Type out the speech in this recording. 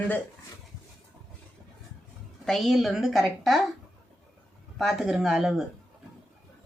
தையலிருந்து கரெக்டாக பார்த்துக்கிறோங்க அளவு.